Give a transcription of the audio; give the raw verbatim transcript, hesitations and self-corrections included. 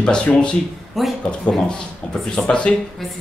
Une passion aussi, Oui. quand on commence. On peut plus s'en passer.